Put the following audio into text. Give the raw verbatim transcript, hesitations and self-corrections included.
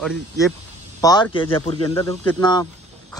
और ये पार्क है जयपुर के अंदर, देखो कितना।